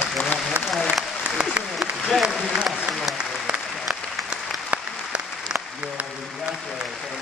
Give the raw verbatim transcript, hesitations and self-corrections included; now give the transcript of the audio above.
Natale, Jerry Massimo. Io vi ringrazio.